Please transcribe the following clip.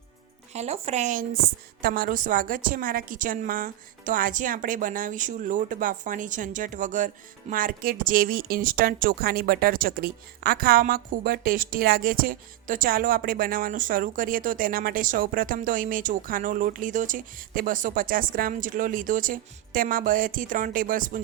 Hello friends, તમારું સ્વાગત છે મારા કિચનમાં. તો આજે આપણે બનાવીશું લોટ બાફવાની ઝંઝટ વગર માર્કેટ જેવી ઇન્સ્ટન્ટ ચોખાની બટર ચકરી. આ ખાવામાં ખૂબ જ ટેસ્ટી લાગે છે. તો ચાલો આપણે બનાવવાનું શરૂ કરીએ. તો તેના માટે સૌપ્રથમ તો અહીં મેં ચોખાનો લોટ લીધો છે, તે 250 ગ્રામ જેટલો લીધો છે. તેમાં 2થી 3 ટેબલ સ્પૂન.